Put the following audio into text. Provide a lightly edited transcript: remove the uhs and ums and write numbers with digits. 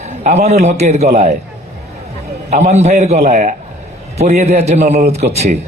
আমানুল হকের গলায়, আমান ভাইয়ের গলায় পরিয়ে দেওয়ার জন্য অনুরোধ করছি।